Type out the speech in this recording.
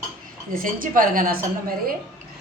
இதை செஞ்சு பாருங்கள் நான் சொன்ன மாதிரி.